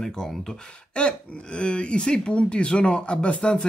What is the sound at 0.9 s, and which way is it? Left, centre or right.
Speech, left.